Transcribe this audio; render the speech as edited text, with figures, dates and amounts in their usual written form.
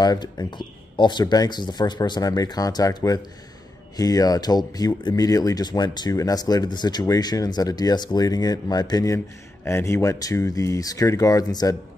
And Officer Banks is the first person I made contact with. He immediately just went to and escalated the situation instead of de-escalating it, in my opinion. And he went to the security guards and said,